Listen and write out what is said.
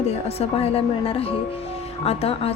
असं पाहायला मिळणार आहे. आता आज.